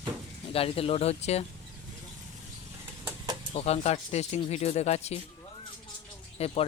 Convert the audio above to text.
গাড়িতে লোড হচ্ছে, ওখানকার টেস্টিং ভিডিও দেখাচ্ছি। এরপরে।